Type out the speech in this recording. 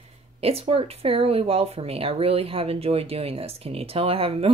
It's worked fairly well for me. I really have enjoyed doing this. Can you tell I haven't been